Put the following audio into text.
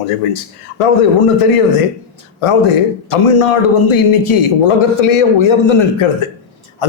ஜெபின்ஸ். அதாவது ஒன்று தெரிகிறது, அதாவது தமிழ்நாடு வந்து இன்னைக்கு உலகத்திலேயே உயர்ந்து நிற்கிறது.